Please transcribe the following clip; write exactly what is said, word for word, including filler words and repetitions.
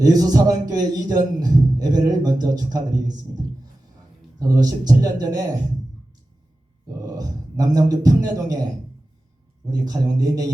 예수사랑교회 이전 예배를 먼저 축하드리겠습니다. 저도 십칠 년 전에 어, 남양주 평내동에 우리 가족 네 명이.